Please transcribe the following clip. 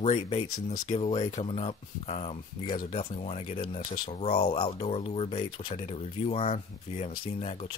Great baits in this giveaway coming up. You guys will definitely want to get in this. There's some raw outdoor lure baits, which I did a review on. If you haven't seen that, go check.